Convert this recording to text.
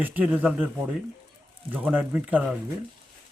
টেস্টের রেজাল্টের পরে যখন অ্যাডমিট কার্ড আসবে,